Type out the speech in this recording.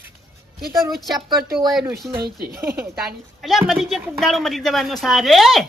એ તો રોજ સાફ કરતો હોય, ડોશી નહીં છે તાની. એટલે મરી જે કોક દાડો મરી જવાનો સારે.